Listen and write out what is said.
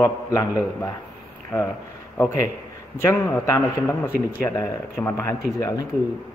រាប់ឡើងលើបាទ។ OK អញ្ចឹងតាមដែលខ្ញុំដឹងម៉ាស៊ីនត្រជាក់ដែលខ្ញុំបានបង្ហាញ TCL នេះគឺ